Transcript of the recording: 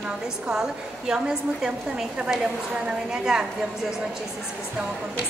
Da escola e ao mesmo tempo também trabalhamos o Jornal NH, vemos as notícias que estão acontecendo.